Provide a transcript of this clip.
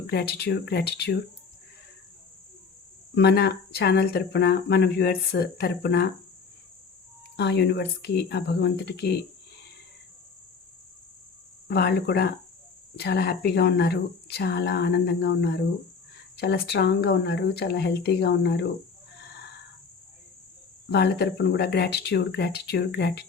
Gratitude, gratitude. మన channel తరపున, మన వ్యూవర్స్ తరపున ఆ యూనివర్స్కి, ఆ భగవంతుడికి, వాళ్ళు కూడా చాలా హ్యాపీగా ఉన్నారు, చాలా ఆనందంగా ఉన్నారు, చాలా స్ట్రాంగ్గా ఉన్నారు, చాలా హెల్తీగా ఉన్నారు. వాళ్ళ తరపున కూడా gratitude, gratitude, gratitude.